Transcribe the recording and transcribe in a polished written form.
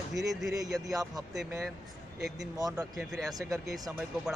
धीरे धीरे यदि आप हफ्ते में एक दिन मौन रखें, फिर ऐसे करके इस समय को बढ़ा।